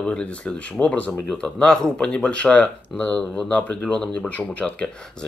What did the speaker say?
Выглядит следующим образом. Идет одна группа небольшая на определенном небольшом участке, за